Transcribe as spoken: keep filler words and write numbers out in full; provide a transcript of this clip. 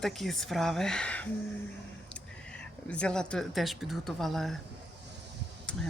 Такі справи. М, Взяла то- теж підготувала.